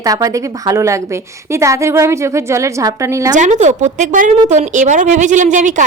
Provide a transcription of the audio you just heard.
তারপর দেখবি ভালো লাগবে। নিয়ে তাড়াতাড়ি করে আমি চোখের জলের ঝাপটা নিলাম। জানো তো, প্রত্যেকবারের মতন এবারও ভেবেছিলাম যে আমি।